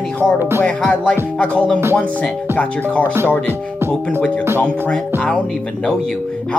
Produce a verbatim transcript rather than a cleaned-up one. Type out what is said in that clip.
Hardaway highlight, I call him one cent. Got your car started, opened with your thumbprint. I don't even know you. How